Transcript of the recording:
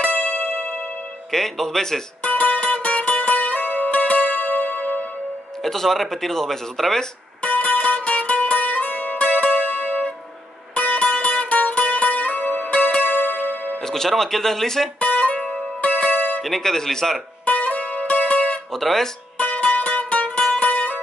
Ok, dos veces. Esto se va a repetir dos veces. Otra vez. ¿Escucharon aquí el deslice? Tienen que deslizar. Otra vez.